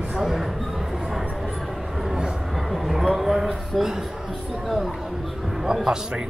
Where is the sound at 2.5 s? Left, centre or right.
Centre.